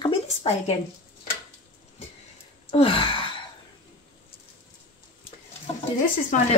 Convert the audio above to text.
Coming this way again. Oh. This is my little